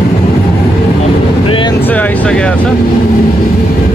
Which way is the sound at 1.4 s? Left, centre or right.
Left.